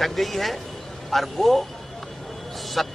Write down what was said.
गई है और वो।